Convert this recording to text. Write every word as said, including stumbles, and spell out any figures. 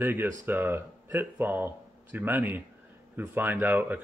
Biggest uh, pitfall to many who find out a